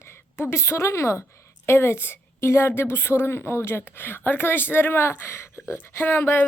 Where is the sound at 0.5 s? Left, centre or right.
Left.